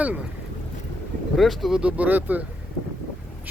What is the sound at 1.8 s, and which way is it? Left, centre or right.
Speech, right.